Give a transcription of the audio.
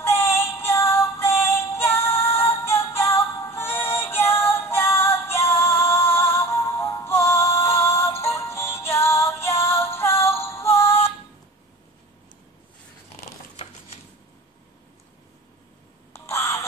飞就飞，叫就叫，自由逍遥。我不只有忧愁，我。